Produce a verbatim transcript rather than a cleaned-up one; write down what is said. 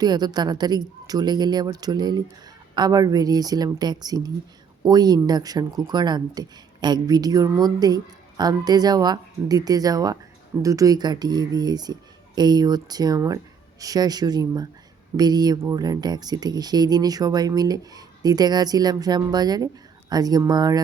তুই এত তাড়াতাড়ি চলে গেলি, আবার চলে এলি। আবার বেরিয়েছিলাম ট্যাক্সি নিয়ে ওই ইন্ডাকশান কুকার আনতে। এক ভিডিওর মধ্যেই আনতে যাওয়া, দিতে যাওয়া দুটোই কাটিয়ে দিয়েছি। এই হচ্ছে আমার শাশুড়ি মা, বেরিয়ে পড়লেন ট্যাক্সি থেকে। সেই দিনে সবাই মিলে দিতে গেছিলাম শ্যামবাজারে। আজকে মা।